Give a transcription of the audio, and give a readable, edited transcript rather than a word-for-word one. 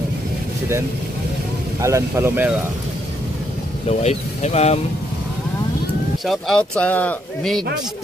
President Alan Palomera. The wife. Hi, ma'am. Shout out sa Migs.